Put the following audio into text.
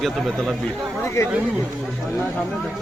তো বেতলা ভিড়।